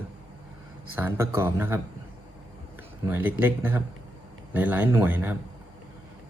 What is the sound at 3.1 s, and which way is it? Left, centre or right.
Speech, centre.